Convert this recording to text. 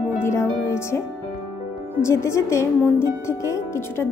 বৌদিরাও রয়েছে। যেতে যেতে মন্দির থেকে কিছুটা।